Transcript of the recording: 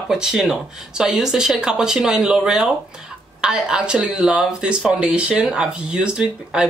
Cappuccino. So I use the shade Cappuccino in L'Oreal. I actually love this foundation. I've used it.